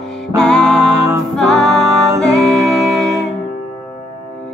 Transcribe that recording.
I've fallen.